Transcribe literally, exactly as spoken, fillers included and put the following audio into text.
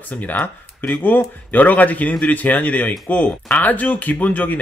없습니다. 그리고 여러 가지 기능들이 제한이 되어 있고 아주 기본적인.